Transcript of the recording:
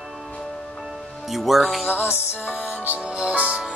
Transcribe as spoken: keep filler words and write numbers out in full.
You work. Los Angeles.